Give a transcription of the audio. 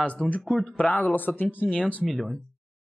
Então, de curto prazo, ela só tem 500 milhões.